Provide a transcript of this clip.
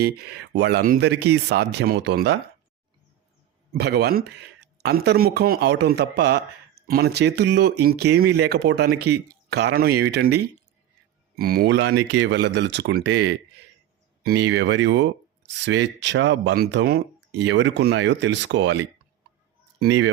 వాళ్ళందరికీ సాధ్యమవుతోందా? భగవాన్, అంతర్ముఖం అవటం తప్ప మన చేతుల్లో ఇంకేమీ లేకపోవటానికి కారణం ఏమిటండి? మూలానికే వెళ్ళదలుచుకుంటే నీవెవరివో, స్వేచ్ఛ, బంధం ఎవరికున్నాయో తెలుసుకోవాలి. నీవె.